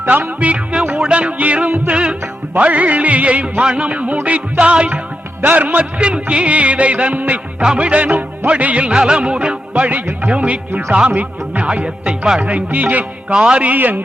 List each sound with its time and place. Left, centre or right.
0.3 s music: right
5.4 s music: right
10.7 s speech: right
11.1 s music: right
13.3 s music: centre